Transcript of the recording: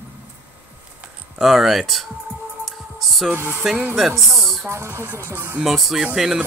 Alright. So the thing that's mostly a pain in the